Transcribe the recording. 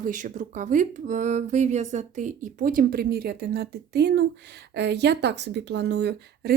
Щоб рукави вив'язати і потім приміряти на дитину. Я так собі планую.